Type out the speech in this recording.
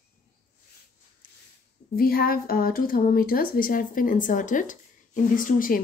We have two thermometers which have been inserted in these two chambers.